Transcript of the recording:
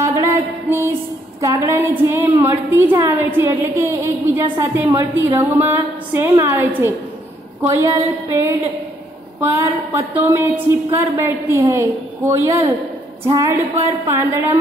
કાગડાની જેમ મળતી જ આવે છે, એટલે કે એકબીજા સાથે મળતી, રંગમાં સેમ આવે છે. कोयल पेड़ पर पत्तों में छिपकर बैठती है. કોયલ ઝાડ પર પાંદડામાં.